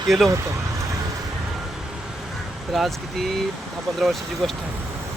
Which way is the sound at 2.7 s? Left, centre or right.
Centre.